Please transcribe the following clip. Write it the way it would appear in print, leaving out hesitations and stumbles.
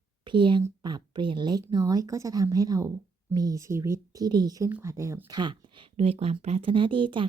เพียงปรับเปลี่ยนเล็กน้อยก็จะทำให้เรามีชีวิตที่ดีขึ้นกว่าเดิมค่ะ ด้วยความปรารถนาดีจาก